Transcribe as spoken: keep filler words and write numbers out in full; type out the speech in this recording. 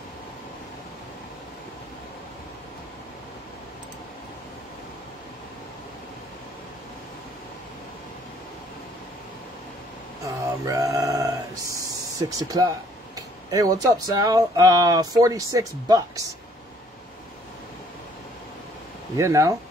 All right, six o'clock. Hey, what's up, Sal? Uh, forty-six bucks. You know.